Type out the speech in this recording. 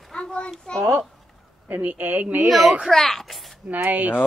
I'm going second. Oh, and the egg made No it. cracks. Nice. No.